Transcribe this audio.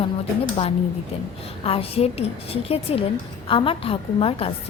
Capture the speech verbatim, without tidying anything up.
জন্মদিনে বানিয়ে দিতেন, আর সেটি শিখেছিলেন আমার ঠাকুমার কাছ থেকে।